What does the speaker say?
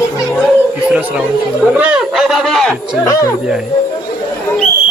सोमवार, तिसरा श्रावण सोमवार ची गर्दी आहे.